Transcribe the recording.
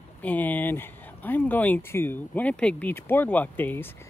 And I'm going to Winnipeg Beach Boardwalk Days.